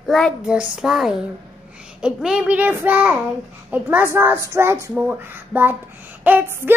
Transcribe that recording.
Like the slime. It may be different, it must not stretch more, but it's good.